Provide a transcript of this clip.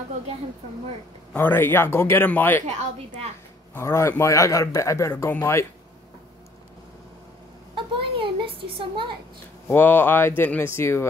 I'll go get him from work. All right, yeah, go get him, mate. Okay, I'll be back. All right, mate, I better go, mate. Oh, Barney, I missed you so much. Well, I didn't miss you.